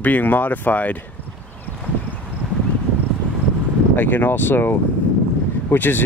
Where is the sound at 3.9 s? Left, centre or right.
Left.